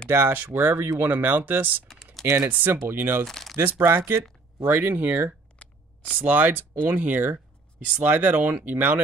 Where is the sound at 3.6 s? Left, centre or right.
Right.